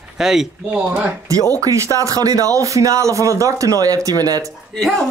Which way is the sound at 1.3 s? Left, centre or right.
Right.